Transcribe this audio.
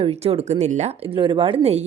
ഒഴിച്ചു കൊടുക്കുന്നില്ല. ഇതിലൊരുപാട് നെയ്യ്.